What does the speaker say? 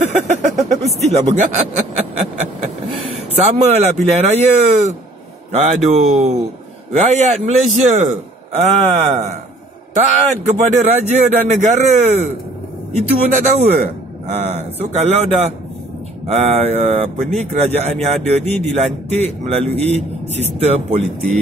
Mestilah bengang. Samalah pilihan raya. Aduh, rakyat Malaysia taat kepada raja dan negara. Itu pun tak tahu ke? So kalau dah apa ni, kerajaan yang ada ni dilantik melalui sistem politik.